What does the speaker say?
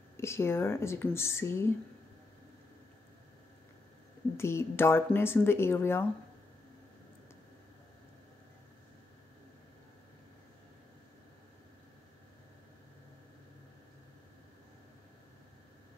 Here, as you can see, the darkness in the area.